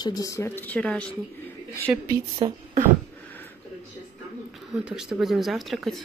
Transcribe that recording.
Еще десерт вчерашний. Еще пицца. Вот, так что будем завтракать.